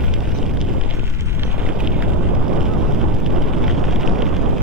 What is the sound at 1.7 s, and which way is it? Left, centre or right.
Vehicle, right.